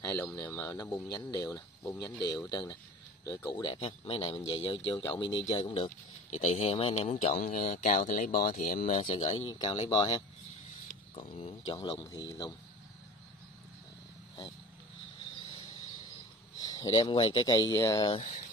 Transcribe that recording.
Hai lùm này mà nó bung nhánh đều nè, bung nhánh đều hết trơn nè, rồi củ đẹp ha. Mấy này mình về vô chậu mini chơi cũng được. Thì tùy theo mấy anh em muốn chọn cao thì lấy bo thì em sẽ gửi cao lấy bo ha. Còn muốn chọn lùn thì lùn. Đấy. Thì đem quay cái cây.